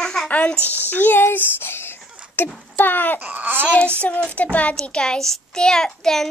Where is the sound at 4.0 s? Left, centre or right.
Left; by 6.3 s centre.